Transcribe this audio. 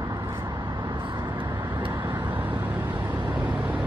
(no speech)